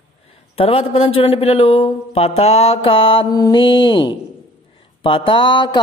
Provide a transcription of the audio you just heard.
తర్వాత పదం చూడండి పిల్లలు, పతాకాన్ని.